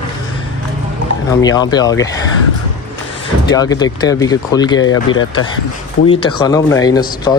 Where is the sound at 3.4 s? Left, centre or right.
Centre.